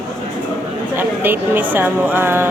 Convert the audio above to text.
Update mi sa mo.